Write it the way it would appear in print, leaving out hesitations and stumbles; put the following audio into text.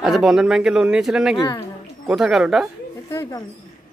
আচ্ছা, বন্ধন ব্যাংকে লোন নিয়েছিলেন নাকি? কোথাকার ওটা?